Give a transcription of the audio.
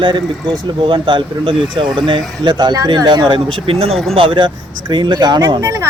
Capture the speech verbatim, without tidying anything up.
എല്ലാവരും ബിഗ് ബോസിൽ പോകാൻ താല്പര്യമുണ്ടോ എന്ന് ചോദിച്ചാൽ ഉടനെ ഇല്ല, താല്പര്യമില്ല എന്ന് പറയുന്നു. പക്ഷെ പിന്നെ നോക്കുമ്പോൾ അവർ സ്ക്രീനിൽ കാണുവാണ്. എന്തായാലും.